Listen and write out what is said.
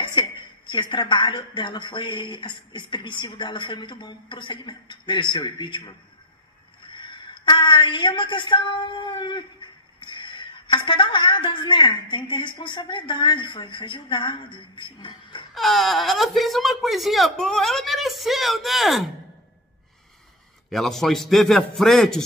Que esse trabalho dela foi, esse permissivo dela foi muito bom pro segmento. Mereceu o impeachment? Aí é uma questão... As pedaladas, né? Tem que ter responsabilidade, foi julgado, enfim. Ah, ela fez uma coisinha boa, ela mereceu, né? Ela só esteve à frente.